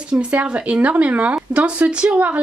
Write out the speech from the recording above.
Qui me servent énormément. Dans ce tiroir